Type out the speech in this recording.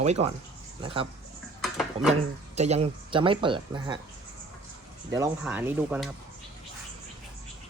ไว้ก่อนนะครับ ผมยังจะไม่เปิดนะฮะ เดี๋ยวลองผ่าอันนี้ดูกันนะครับ